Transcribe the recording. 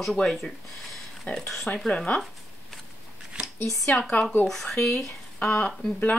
Joyeux, tout simplement. Ici encore gaufré en blanc.